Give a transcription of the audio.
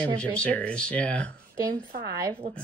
Championship Series, yeah. Game 5 looks.